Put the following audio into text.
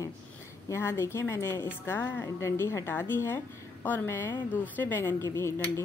यहाँ देखिए मैंने इसका डंडी हटा दी है और मैं दूसरे बैंगन की भी डंडी।